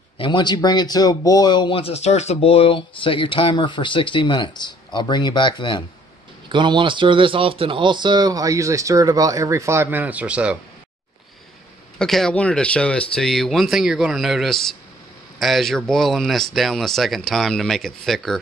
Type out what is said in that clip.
And once you bring it to a boil, once it starts to boil, set your timer for 60 minutes. I'll bring you back then. You're going to want to stir this often also. I usually stir it about every 5 minutes or so. Okay, I wanted to show this to you. One thing you're going to notice as you're boiling this down the second time to make it thicker,